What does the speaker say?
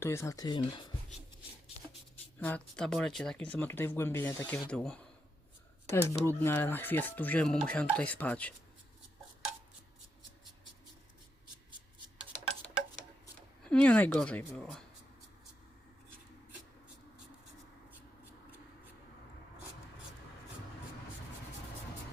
To jest na tym. Na taborecie takim, co ma tutaj wgłębienie takie w dół. Też brudne, ale na chwilę tu wziąłem, bo musiałem tutaj spać. Nie najgorzej było.